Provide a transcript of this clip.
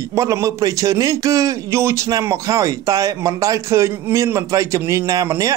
បទល្មើសព្រៃឈើនេះគឺយូរឆ្នាំមកហើយ តែមិនដែលឃើញមានមន្ត្រីជំនាញណាម្នាក់។